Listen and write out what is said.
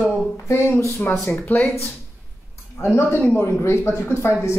So famous Massing plates are not anymore in Greece, but you could find this.